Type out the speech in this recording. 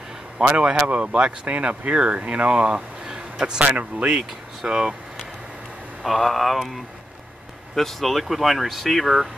Why do I have a black stain up here? You know, that's a sign of leak. So, this is the Liquidline receiver.